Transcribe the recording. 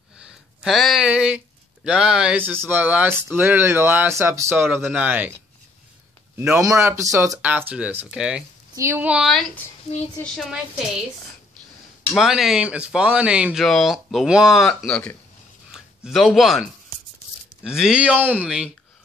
Hey, guys, this is literally the last episode of the night. No more episodes after this, okay? Do you want me to show my face? My name is Fallen Angel, the one, okay. The one, the only.